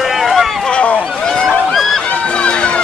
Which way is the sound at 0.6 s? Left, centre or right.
Left.